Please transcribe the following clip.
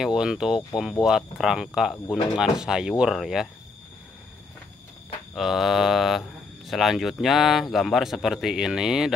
Untuk membuat kerangka gunungan sayur ya. Selanjutnya gambar seperti ini.